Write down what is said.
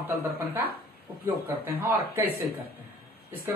अवतल दर्पण का उपयोग करते हैं और कैसे करते हैं। इसके।